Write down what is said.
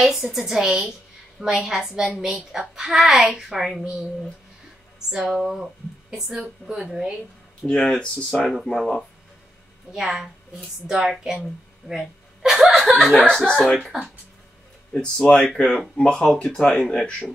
So today, my husband make a pie for me. So it's look good, right? Yeah, it's a sign of my love. Yeah, it's dark and red. Yes, it's like Mahal Kita in action.